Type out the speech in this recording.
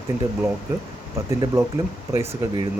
10-ന്റെ block, 10-ന്റെ ബ്ലോക്കിലും പ്രൈസുകൾ വീഴുന്നു.